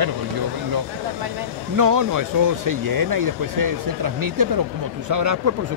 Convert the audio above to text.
Bueno, yo no. Normalmente. No, eso se llena y después se transmite, pero como tú sabrás, pues por supuesto.